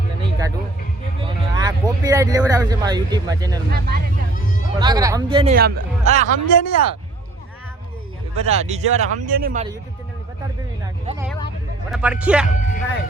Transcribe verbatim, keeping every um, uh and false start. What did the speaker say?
એટલે નહીં કાઢું, પણ આ કોપીરાઇટ લેવડાવશે મારા યુટ્યુબમાં ચેનલમાં. પણ કોઈ સમજે નહીં આમ. આ સમજે નહીં, આ એ બધા ડીજે વાળા સમજે નહીં, મારી યુટ્યુબ ચેનલની પથાર ફેરવી નાખે. પડખિયા.